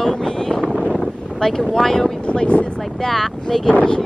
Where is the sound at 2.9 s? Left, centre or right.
Centre.